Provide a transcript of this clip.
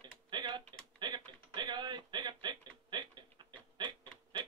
Hey guys, hey guys, hey guys, hey guys, hey, hey, hey, hey.